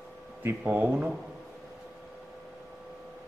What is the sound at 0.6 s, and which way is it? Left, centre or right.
Speech, centre.